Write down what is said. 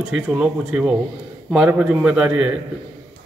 पूछी चुनो पूछी वो हमारे पर जिम्मेदारी है।